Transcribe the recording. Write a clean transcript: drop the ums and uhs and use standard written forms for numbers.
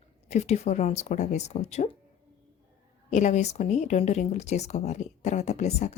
54 rounds కూడా వేసుకోవచ్చు. ఇలా వేసుకొని 2 రింగులు చేసుకోవాలి. తర్వాత ప్లస్.